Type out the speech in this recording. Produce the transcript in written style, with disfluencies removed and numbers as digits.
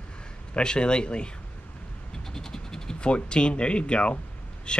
Especially lately. 14, there you go.